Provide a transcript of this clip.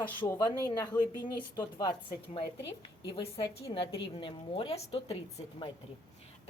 Розташований на глибині 120 метрів і висоті над рівнем моря 130 метрів.